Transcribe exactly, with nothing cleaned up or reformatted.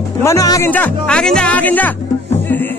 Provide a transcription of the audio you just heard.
Manu आगिन्छ आगिन्छ आगिन्छ।